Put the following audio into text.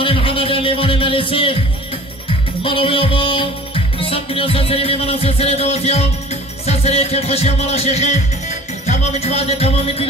Muhammed Meyvanê Melisi. Malawi ava 100 milyon ser serê mêvana, ser serê dawetiya, ser serê kêfxweşiya mala şêxê. Temamî cemaetê, temamî.